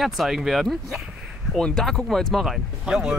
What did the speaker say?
zeigen werden. Und da gucken wir jetzt mal rein. Jawohl.